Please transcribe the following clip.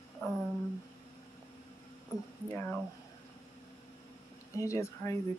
Y'all, it's just crazy.